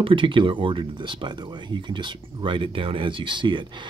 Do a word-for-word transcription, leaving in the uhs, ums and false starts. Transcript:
No particular order to this, by the way. You can just write it down as you see it.